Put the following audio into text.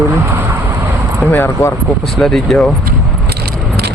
Ay, may arko-arko pa sila didya, oh.